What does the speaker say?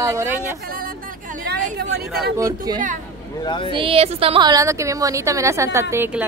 Salvadoreña. Mira, ve qué bonita la pintura. ¿Por qué? Sí, eso estamos hablando, que bien bonita, mira Santa Tecla.